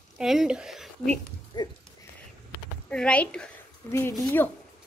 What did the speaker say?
And we write video.